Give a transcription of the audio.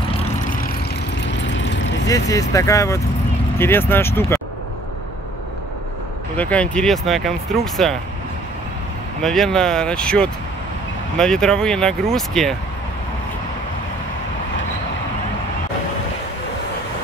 Здесь есть такая вот интересная штука. Вот такая интересная конструкция. Наверное, расчет на ветровые нагрузки.